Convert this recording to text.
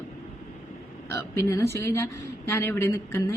പിന്നെന്ന് വെച്ച് കഴിഞ്ഞാൽ ഞാൻ എവിടെ നിൽക്കുന്നത്,